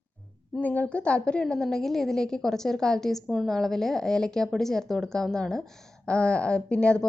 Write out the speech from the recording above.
നിങ്ങൾക്ക് താല്പര്യമുണ്ടെന്നുണ്ടെങ്കിൽ ഇതിലേക്ക് കുറച്ചൊരു 1/4 ടീസ്പൂൺ അളവിൽ ഏലക്കാപ്പൊടി ചേർത്ത് കൊടുക്കാവുന്നതാണ്. പിന്നെ അതുപോലെ.